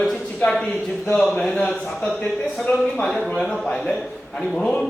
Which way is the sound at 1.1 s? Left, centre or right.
Centre.